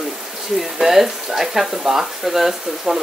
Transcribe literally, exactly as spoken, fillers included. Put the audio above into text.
To this, I kept the box for this because it's one of